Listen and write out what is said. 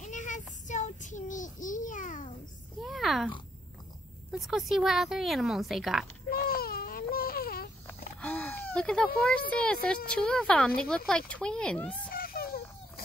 And it has so teeny ears. Yeah. Let's go see what other animals they got. Look at the horses. There's two of them. They look like twins.